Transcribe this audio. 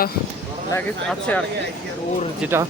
Luggage আছে আর কি, ওর যেটা।